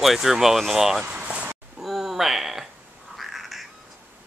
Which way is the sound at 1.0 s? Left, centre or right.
Right.